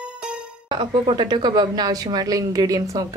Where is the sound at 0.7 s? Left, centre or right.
Right.